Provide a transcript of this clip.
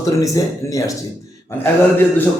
নিচে নিয়ে আসছি, মানে 11 দিয়ে 200।